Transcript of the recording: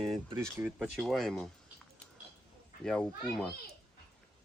Трішки відпочиваємо. Я у кума.